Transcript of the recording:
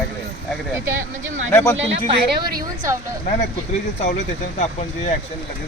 ते त्या म्हणजे माझ्या मुलाला नाही, पण तुमची पायऱ्यावर येऊन चावलं. नाही, कुत्री जे चावलं त्याच्यानंतर आपण जे ॲक्शन लगेच.